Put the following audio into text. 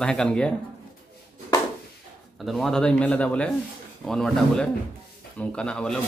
ᱛᱟᱦᱮᱸ ᱠᱟᱱ ᱜᱮᱭᱟ᱾ ᱟᱫᱚ ᱱᱚᱣᱟ ᱫᱷᱟᱣ ᱫᱚᱧ ᱢᱮᱱ ᱞᱮᱫᱟ ᱵᱚᱞᱮ ᱱᱚᱣᱟᱴᱟᱜ ᱵᱚᱞᱮ ᱱᱚᱝᱠᱟᱱᱟᱜ ᱵᱚᱞᱮ।